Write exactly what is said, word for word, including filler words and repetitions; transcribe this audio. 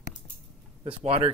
This water